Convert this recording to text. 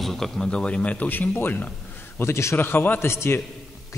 Как мы говорим, и это очень больно. Вот эти шероховатости.